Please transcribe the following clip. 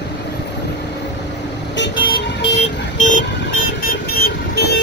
(no speech)